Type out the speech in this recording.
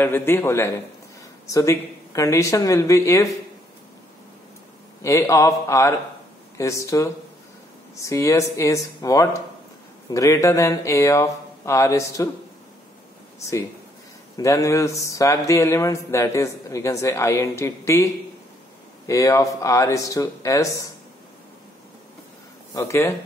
With the whole array. So the condition will be if A of R is to CS is what? Greater than A of R is to C. Then we'll swap the elements, that is, we can say int T A of R is to S. Okay.